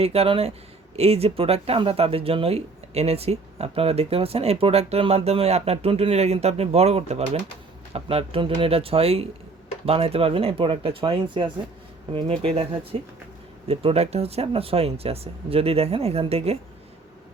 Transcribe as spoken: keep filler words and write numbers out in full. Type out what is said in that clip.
এই কারণে এই যে প্রোডাক্টটা আমরা তাদের জন্যই এনেছি। আপনারা দেখতে পাচ্ছেন এই প্রোডাক্টের মাধ্যমে আপনার টুনটুনিটা কিন্তু আপনি বড় করতে পারবেন, আপনার টুনটুনিটা ছয় বানাইতে পারবেন। এই প্রোডাক্টটা ছয় ইঞ্চি আছে, আমি মেপে দেখাচ্ছি যে প্রোডাক্টটা হচ্ছে আপনার ছয় ইঞ্চি আছে। যদি দেখেন এখান থেকে।